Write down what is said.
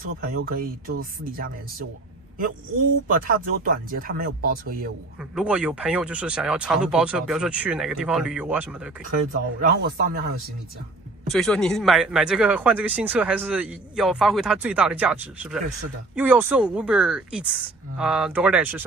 车朋友可以就私底下联系我，因为 Uber 它只有短接，它没有包车业务。嗯，如果有朋友就是想要长途包车，比如说去哪个地方旅游啊什么的，可以。可以找我。然后我上面还有行李架。所以说你买这个换这个新车，还是要发挥它最大的价值，是不是？对，是的。又要送 Uber Eats 啊，DoorDash。